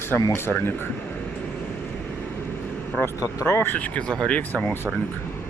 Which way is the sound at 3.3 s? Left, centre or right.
Left.